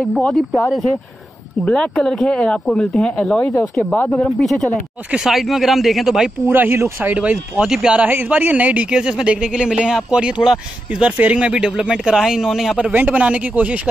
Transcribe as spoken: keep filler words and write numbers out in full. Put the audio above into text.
एक बहुत ही प्यारे से ब्लैक कलर के आपको मिलते हैं एलॉयज है। उसके बाद अगर हम पीछे चलें, उसके साइड में अगर हम देखें तो भाई पूरा ही look side wise बहुत ही प्यारा है। इस बार ये नए डीकेल्स इसमें देखने के लिए मिले हैं आपको, और ये थोड़ा इस बार फेयरिंग में भी डेवलपमेंट करा है इन्होंने, यहाँ पर वेंट बनाने की कोशिश।